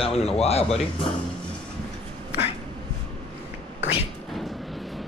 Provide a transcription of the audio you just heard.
That one in a while, buddy. All right. Go get it.